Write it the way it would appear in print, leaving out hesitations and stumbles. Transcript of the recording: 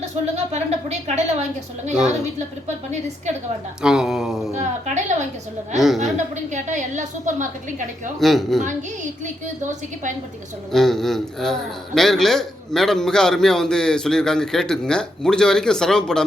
சொல்லுங்க, பிரண்டை பொடி கடையில வாங்கிக்க சொல்லுங்க. யாரும் வீட்டில் ப்ரிப்பேர் பண்ணி ரிஸ்க் எடுக்க வேண்டாம். கடையில வாங்கிக்க சொல்லுங்க. பிரண்டை பொடின்னு கேட்டா எல்லா சூப்பர் மார்க்கெட்லயும் கிடைக்கும். வாங்கி இட்லிக்கு தோசைக்கு பயன்படுத்திக்க சொல்லுங்க. நேயர்களே, மேடம் மிக அருமையாக வந்து சொல்லியிருக்காங்க, கேட்டுக்குங்க. முடிஞ்ச வரைக்கும் சிரமப்படாமல்.